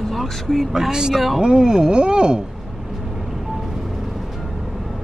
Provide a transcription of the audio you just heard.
Lock screen and your Whoa, whoa.